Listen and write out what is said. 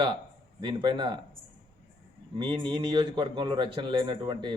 దీనిపైన నీ నియోజకవర్గంలో రక్షణ లేనటువంటి.